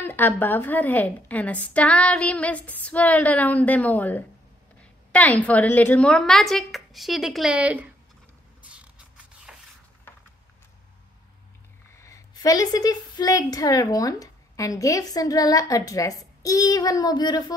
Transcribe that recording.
Above her head, and a starry mist swirled around them all. "Time for a little more magic," she declared. Felicity flicked her wand and gave Cinderella a dress even more beautiful.